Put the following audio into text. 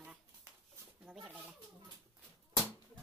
बघू शकता इकडे.